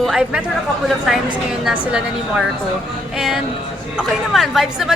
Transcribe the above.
I've met her a couple of times ngayon na sila na ni Marco. And okay naman, vibes naman.